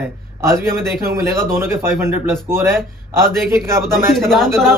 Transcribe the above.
आज भी हमें देखने को मिलेगा, दोनों के 500 प्लस स्कोर है। आज देखिए क्या पता मैच खत्म होकर।